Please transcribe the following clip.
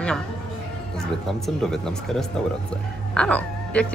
S Vietnamcem do vietnamské restaurace. Ano, jak ti